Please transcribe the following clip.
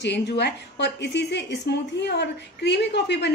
Change हुआ है और इसी से स्मूथी और क्रीमी कॉफी बने।